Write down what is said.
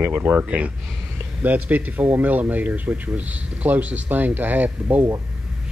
It would work. And that's 54 millimeters, which was the closest thing to half the bore.